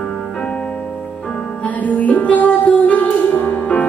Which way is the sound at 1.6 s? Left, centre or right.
Left.